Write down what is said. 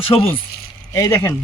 সবুজ। এই দেখেন।